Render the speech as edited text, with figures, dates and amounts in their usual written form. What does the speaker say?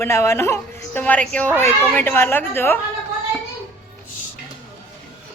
બનાવવાનો. તમારે કેવો હોય કોમેન્ટમાં લખજો.